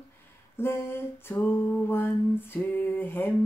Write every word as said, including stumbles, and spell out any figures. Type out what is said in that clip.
Little ones to him.